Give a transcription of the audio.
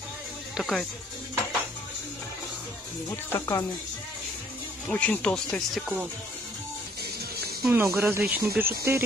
Такая. Вот стаканы. Очень толстое стекло. Много различной бижутерии.